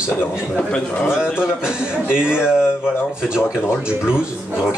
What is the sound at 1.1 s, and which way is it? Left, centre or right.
Speech, centre.